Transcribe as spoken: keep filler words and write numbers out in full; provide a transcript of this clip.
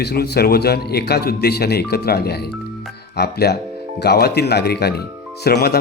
विसरून सर्वजण एकाच उद्देशाने एकत्र आले आहेत. आपल्या गावातील नागरिकांनी श्रमदान.